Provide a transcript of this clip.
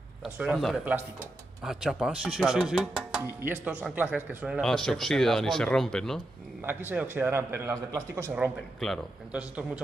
Las suelen hacer de plástico. Ah, chapa, sí. Y estos anclajes que suelen hacerse, se oxidan y se rompen, ¿no? Aquí se oxidarán, pero en las de plástico se rompen. Claro. Entonces esto es mucho